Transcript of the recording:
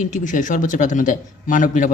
তিনটি বিষয়ে সর্বোচ্চ প্রাধান্য দেয়: মানব নিরাপত্তা।